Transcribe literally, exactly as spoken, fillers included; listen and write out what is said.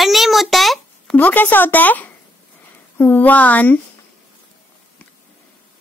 Name होता है वो कैसा होता है, वन।